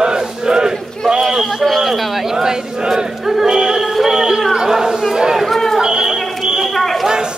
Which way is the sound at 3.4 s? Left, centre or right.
Right.